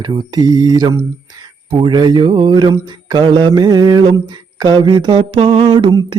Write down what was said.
തീരം, പുഴയോരം കളമേളം കവിത പാടും.